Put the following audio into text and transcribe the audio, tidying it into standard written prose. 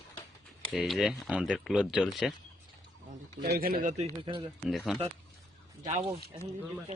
এই যে আমাদের ক্লোজ জ্বলছে। ওইখানে যা, তুই ওইখানে যা। দেখুন। যাবো এখন।